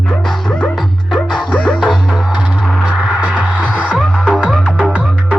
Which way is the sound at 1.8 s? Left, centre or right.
Centre.